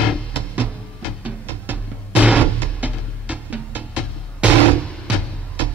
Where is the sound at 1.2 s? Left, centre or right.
Right.